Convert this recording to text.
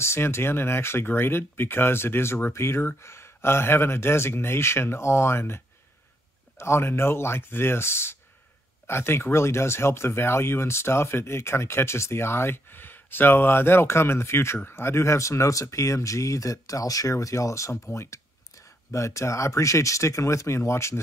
Sent in and actually graded because it is a repeater. Having a designation on a note like this, I think really does help the value and stuff. It kind of catches the eye. So that'll come in the future. I do have some notes at PMG that I'll share with y'all at some point. But I appreciate you sticking with me and watching this.